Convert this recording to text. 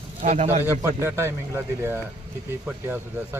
कांदा मार्केटसाठी. शेतकऱ्याच्या पट्ट्या टायमिंगला दिल्या, किती पट्ट्या असू द्या.